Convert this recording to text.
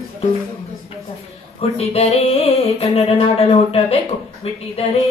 ಹುಟ್ಟಿದರೆ ಕನ್ನಡ ನಾಡಲು ಹುಟ್ಟಬೇಕು, ಬಿಟ್ಟಿದರೆ.